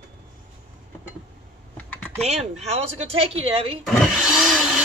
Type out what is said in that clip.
Damn, how long is it going to take you, Debbie?